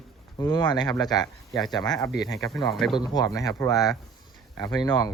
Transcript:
งัวนะครับ แล้วก็อยากจะมาอัปเดตให้กับพี่น้องได้เบิ่งพร้อมนะครับ เพราะว่าพี่น้อง